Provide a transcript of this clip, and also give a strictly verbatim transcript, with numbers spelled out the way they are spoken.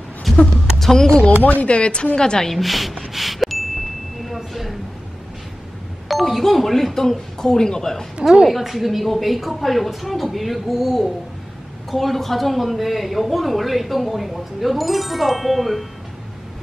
전국 어머니 대회 참가자임. 어, 이건 원래 있던 거울인가 봐요. 저희가 지금 이거 메이크업 하려고 창도 밀고 거울도 가져온 건데 이거는 원래 있던 거울인 것 같은데요? 너무 예쁘다, 거울.